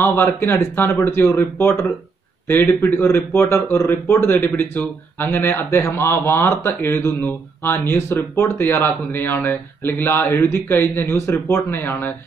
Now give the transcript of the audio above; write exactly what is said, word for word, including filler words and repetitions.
ആ വർക്കിനെ അടിസ്ഥാനപ്പെടുത്തി ഒരു റിപ്പോർട്ടർ തേടിപ്പിടി ഒരു റിപ്പോർട്ടർ ഒരു റിപ്പോർട്ട് തേടിപ്പിടിച്ചു. അങ്ങനെ അദ്ദേഹം ആ വാർത്ത എഴുതുന്നു. ആ ന്യൂസ് റിപ്പോർട്ട് തയ്യാറാക്കുന്നതിനെയാണ്, അല്ലെങ്കിൽ ആ എഴുതി കഴിഞ്ഞ ന്യൂസ് റിപ്പോർട്ടിനെയാണ്.